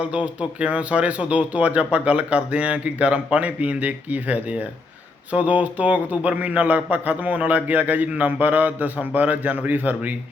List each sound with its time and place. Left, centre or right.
0.0 s speech: centre